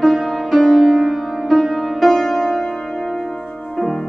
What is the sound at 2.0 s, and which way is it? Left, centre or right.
Music, centre.